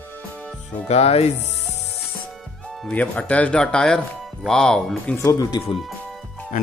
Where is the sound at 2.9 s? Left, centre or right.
Centre.